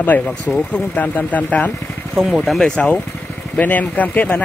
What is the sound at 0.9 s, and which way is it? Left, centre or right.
Speech, left.